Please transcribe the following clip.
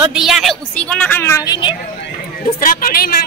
दिया है उसी को ना हम मांगेंगे, दूसरा तो नहीं मांगेंगे।